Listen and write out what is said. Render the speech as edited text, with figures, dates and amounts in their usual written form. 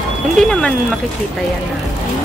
Hindi naman makikita yan na.